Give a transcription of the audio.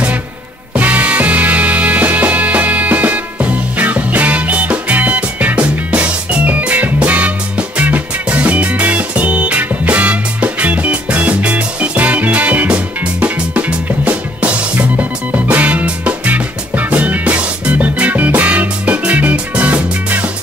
(no speech)